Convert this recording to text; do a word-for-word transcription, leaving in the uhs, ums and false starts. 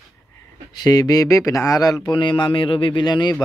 Si Bibi, pinaaral po ni Mami Ruby Villanueva.